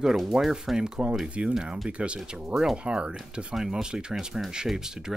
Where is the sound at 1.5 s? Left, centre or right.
Centre.